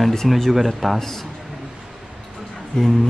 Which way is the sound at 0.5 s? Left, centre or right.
Centre.